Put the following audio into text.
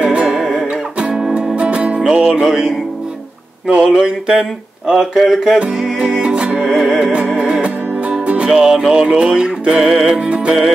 No lo intente, aquel que dice, ya no lo intente.